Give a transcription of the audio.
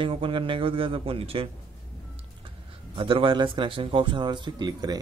Open करने के बाद गाइस आपको नीचे other wireless connection का ऑप्शन और इस पर क्लिक करें।